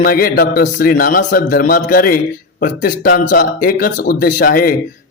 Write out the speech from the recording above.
मागे डॉक्टर श्री नानासाहेब धर्माधिकारी प्रतिष्ठानचा एकच उद्देश आहे.